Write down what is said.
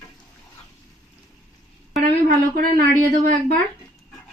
এবার আমি ভালো করে নাড়িয়ে দেবো একবার।